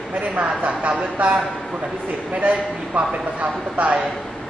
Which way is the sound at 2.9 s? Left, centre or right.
Right.